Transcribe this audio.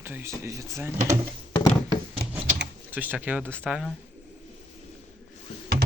To jest jedzenie. Coś takiego dostają.